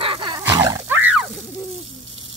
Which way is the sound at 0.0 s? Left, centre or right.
Right.